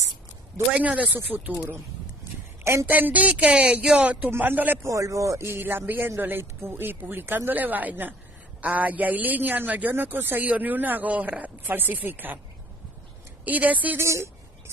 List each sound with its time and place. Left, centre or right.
0.7 s a man's voice: centre
2.6 s speech: right
2.9 s a man's voice: right
4.8 s speech: right
5.4 s a man's voice: right
13.4 s speech: right
13.9 s speech: right